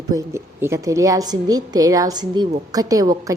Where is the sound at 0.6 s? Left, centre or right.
Centre.